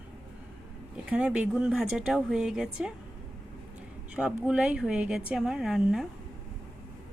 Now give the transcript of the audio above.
এখানে বেগুন ভাজাটাও হয়ে গেছে, সবগুলাই হয়ে গেছে আমার রান্না।